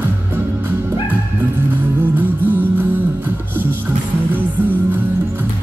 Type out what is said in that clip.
نگینه و نگینه شیشته سر زینه.